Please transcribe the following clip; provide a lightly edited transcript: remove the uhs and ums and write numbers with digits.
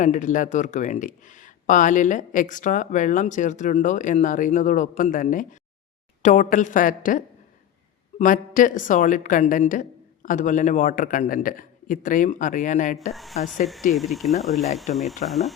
കണ്ടിട്ടില്ലാത്തവർക്ക് വേണ്ടി പാലിൽ എക്സ്ട്രാ വെള്ളം ചേർത്തിട്ടുണ്ടോ എന്നറിയുന്നതോടൊപ്പം തന്നെ ടോട്ടൽ ഫാറ്റ്, മറ്റ് സോളിഡ് കണ്ടൻറ്റ്, അതുപോലെ തന്നെ വാട്ടർ കണ്ടൻറ്റ് ഇത്രയും അറിയാനായിട്ട് സെറ്റ് ചെയ്തിരിക്കുന്ന ഒരു ലാക്ടോമീറ്ററാണ്.